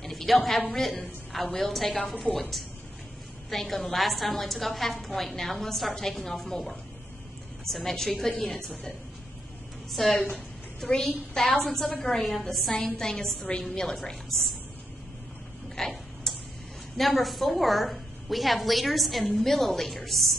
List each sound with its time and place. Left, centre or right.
0.0 s a woman's voice: centre
3.4 s a woman's voice: centre
12.7 s a woman's voice: centre
15.8 s a woman's voice: centre
16.3 s tick-tock: centre
16.9 s a woman's voice: centre